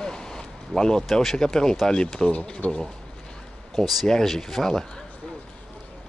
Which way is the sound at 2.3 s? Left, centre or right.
Left.